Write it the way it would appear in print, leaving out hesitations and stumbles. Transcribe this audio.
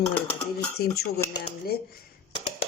Bunları da belirteyim, çok önemli.